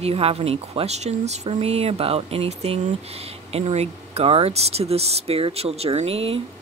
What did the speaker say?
You have any questions for me about anything in regards to this spiritual journey?